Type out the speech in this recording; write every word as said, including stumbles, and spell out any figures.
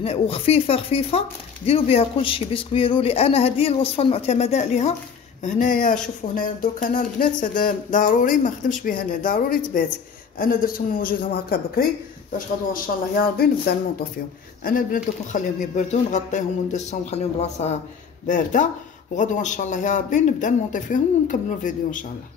وخفيفة خفيفة، ديروا بها كلشي، biscuit roulé. أنا هذه الوصفة المعتمدة ليها. هنايا شوفوا هنايا دوك أنا البنات هذا ضروري ما نخدمش بها، أنا ضروري تبات. أنا درتهم نوجدهم هكا بكري باش غدوه ان شاء الله يا ربي نبدا نمونطو فيهم. أنا البنات دوك نخليهم يبردوا، نغطيهم وندسهم، نخليهم بلاصة باردة، وغدوه ان شاء الله يا ربي نبدا نمونطي فيهم ونكملوا الفيديو ان شاء الله.